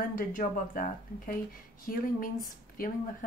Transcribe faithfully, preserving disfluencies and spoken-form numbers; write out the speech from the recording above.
Splendid job of that, okay? Healing means feeling the